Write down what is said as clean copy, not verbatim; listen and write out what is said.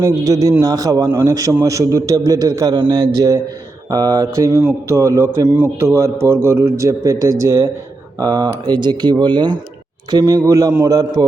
যদি না খাওয়ান, অনেক সময় শুধু ট্যাবলেটের কারণে যে কৃমিমুক্ত হলো, কৃমিমুক্ত হওয়ার পর গরুর যে পেটে যে এই যে কি বলে কৃমিগুলা মরার পর।